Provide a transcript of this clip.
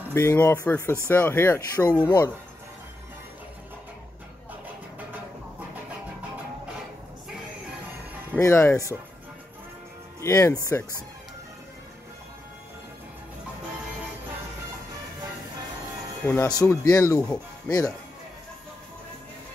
Being offered for sale here at Showroom Auto. Mira eso. Bien sexy. Un azul bien lujo. Mira.